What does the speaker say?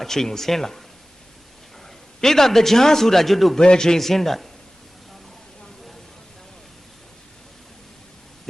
အချိန်ကို ဆင်းလာ။ ပရိသတ် သိကြားဆိုတာ ကျုပ်တို့ ဘယ်အချိန်ဆင်းတတ်။